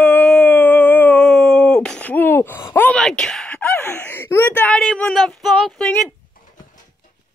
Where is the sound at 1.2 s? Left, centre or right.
Centre.